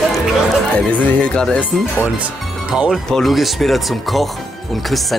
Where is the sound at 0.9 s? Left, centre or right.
Left.